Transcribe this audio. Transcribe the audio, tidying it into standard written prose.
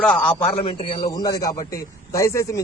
ఆ పార్లమెంటరియన్ లో ఉన్నది. కాబట్టి దయచేసి.